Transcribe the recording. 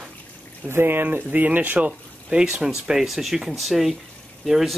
than the initial basement space. As you can see, there is